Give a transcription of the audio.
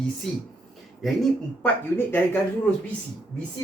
Yang ini 4 unit dari garis lurus BC. BC.